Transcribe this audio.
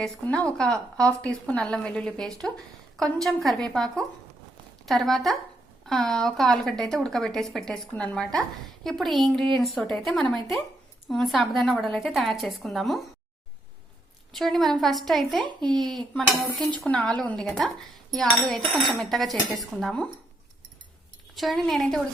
వేసుకున్న ఒక half tea spoon అల్లం వెల్లుల్లి పేస్టు, కొంచెం కరివేపాకు, తర్వాత ఒక ఆలుగడ్డ అయితే ఉడకబెట్టేసి పెట్టేసుకున్నాను అనమాట. ఇప్పుడు ఈ ఇంగ్రీడియంట్స్ తోటి అయితే మనమైతే సాబుదానా వడలు అయితే తయారు చేసుకుందాము. చూడండి, మనం ఫస్ట్ అయితే ఈ మనం ఉడికించుకున్న ఆలు ఉంది కదా, ఈ ఆలు అయితే కొంచెం మెత్తగా చేసేసుకుందాము. చూడండి, నేనైతే.